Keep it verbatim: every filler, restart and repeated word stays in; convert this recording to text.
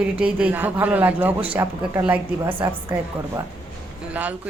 এটাই দেখো, ভালো লাগলো অবশ্যই আপুকে একটা লাইক দিবা, সাবস্ক্রাইব করবা। লাল।